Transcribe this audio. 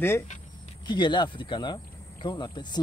Nde Kigelia africana, qu'on appelle.